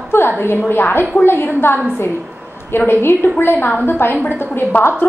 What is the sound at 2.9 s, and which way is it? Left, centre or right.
A woman's voice, left.